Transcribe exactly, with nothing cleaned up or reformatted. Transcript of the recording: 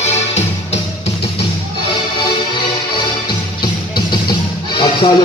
Agsayo.